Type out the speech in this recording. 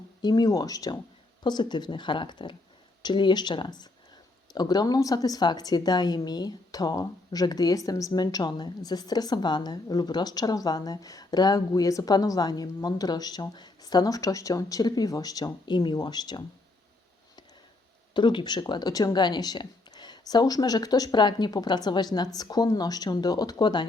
i miłością. Pozytywny charakter. Czyli jeszcze raz. Ogromną satysfakcję daje mi to, że gdy jestem zmęczony, zestresowany lub rozczarowany, reaguję z opanowaniem, mądrością, stanowczością, cierpliwością i miłością. Drugi przykład, ociąganie się. Załóżmy, że ktoś pragnie popracować nad skłonnością do odkładania.